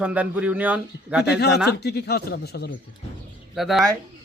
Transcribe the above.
Sandhanpur union, Ghatail থানা। কি খাওয়াচ্ছেন আপনার সজারুকে? দাদা।